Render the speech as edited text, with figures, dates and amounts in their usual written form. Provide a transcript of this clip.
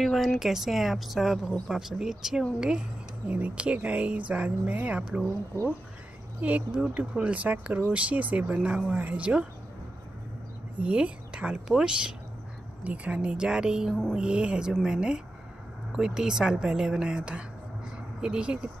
Everyone, कैसे हैं आप सब? होप आप सभी अच्छे होंगे। ये देखिए गाइस, आज मैं आप लोगों को एक ब्यूटीफुल सा क्रोशिए से बना हुआ है जो ये थालपोश दिखाने जा रही हूँ। ये है जो मैंने कोई 30 साल पहले बनाया था। ये देखिए।